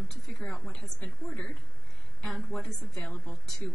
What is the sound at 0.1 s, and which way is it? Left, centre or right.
Speech, centre.